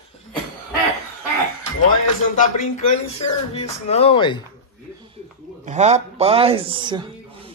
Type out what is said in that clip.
Olha, você não tá brincando em serviço, não, ué. Rapaz.